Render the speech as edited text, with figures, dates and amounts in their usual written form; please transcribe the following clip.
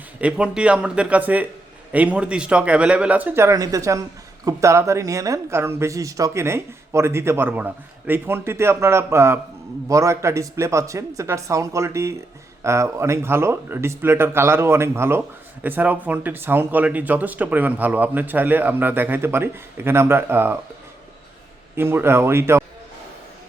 এই ফোনটি আমাদের কাছে এই মুহূর্তে স্টক অ্যাভেলেবেল আছে। যারা নিতে চান খুব তাড়াতাড়ি নিয়ে নেন, কারণ বেশি স্টকে নেই, পরে দিতে পারবো না। এই ফোনটিতে আপনারা বড় একটা ডিসপ্লে পাচ্ছেন, যেটার সাউন্ড কোয়ালিটি অনেক ভালো, ডিসপ্লেটার কালারও অনেক ভালো। এছাড়াও ফোনটির সাউন্ড কোয়ালিটি যথেষ্ট পরিমাণ ভালো। আপনি চাইলে আমরা দেখাইতে পারি। এখানে আমরা ওইটা।